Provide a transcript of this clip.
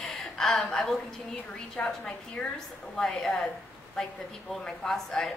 I will continue to reach out to my peers, like the people in my class.